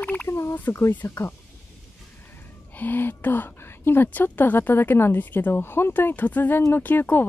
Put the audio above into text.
まで行くの？すごい坂。今ちょっと上がっただけなんですけど、本当に突然の急勾配。